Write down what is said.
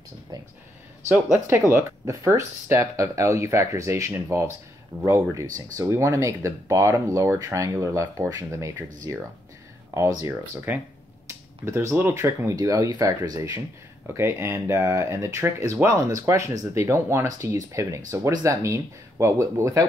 Some things. So let's take a look. The first step of LU factorization involves row reducing. So we want to make the bottom lower triangular left portion of the matrix 0. All zeros, okay? But there's a little trick when we do LU factorization, okay? And the trick as well in this question is that they don't want us to use pivoting. So what does that mean? Well, without